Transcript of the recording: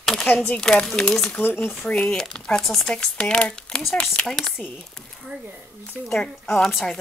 Mackenzie grabbed these gluten-free pretzel sticks. These are spicy. Target. They're, oh, I'm sorry.